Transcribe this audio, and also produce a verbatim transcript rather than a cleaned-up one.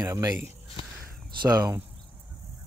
You know, me. So.